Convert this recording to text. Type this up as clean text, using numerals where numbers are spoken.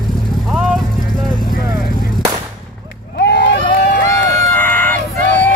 Auf die Plätze!